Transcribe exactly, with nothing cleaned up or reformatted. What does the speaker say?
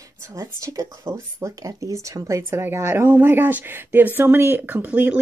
So let's take a close look at these templates that I got. Oh my gosh, they have so many completely